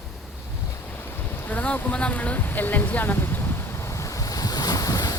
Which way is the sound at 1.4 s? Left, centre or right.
Centre.